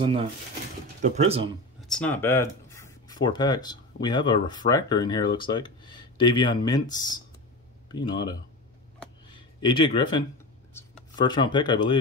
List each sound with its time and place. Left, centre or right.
0.0 s speech: centre
1.8 s speech: centre